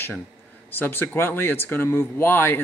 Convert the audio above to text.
Subsequently, it's going to move Y.